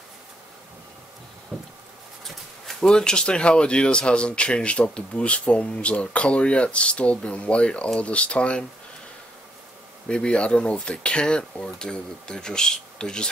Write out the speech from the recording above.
Real interesting how Adidas hasn't changed up the Boost Foam's color yet. Still been white all this time. Maybe, I don't know if they can't, or they just